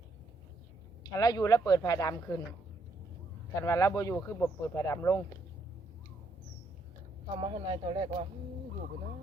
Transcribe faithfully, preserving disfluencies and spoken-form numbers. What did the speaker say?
ถ้าเราอยู่แล้วเปิดผ้าดำขึ้น คันว่าเราบ่อยู่คือบ่เปิดผ้าดำลง เข้ามาข้างในตอนแรกว่าอืมอยู่ไปเนาะ